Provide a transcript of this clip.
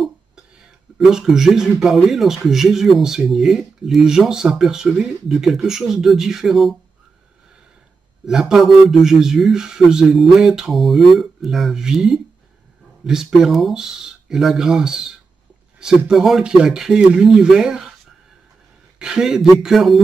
Lorsque Jésus parlait, lorsque Jésus enseignait, les gens s'apercevaient de quelque chose de différent. La parole de Jésus faisait naître en eux la vie, l'espérance et la grâce. Cette parole qui a créé l'univers crée des cœurs.